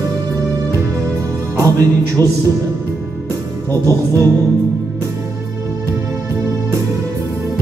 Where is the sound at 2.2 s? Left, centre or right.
Right.